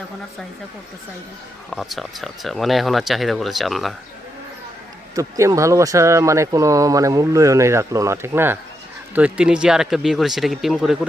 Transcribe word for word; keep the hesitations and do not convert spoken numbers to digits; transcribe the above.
এখন আর চাহিদা করতে চাই না। আচ্ছা আচ্ছা আচ্ছা, মানে এখন আর চাহিদা করে চান না। তো প্রেম ভালোবাসা মানে কোনো মানে মূল্যই রাখলো না, ঠিক না? তো তিনি যে আর একটা বিয়ে করে সেটা কি প্রেম করে করে?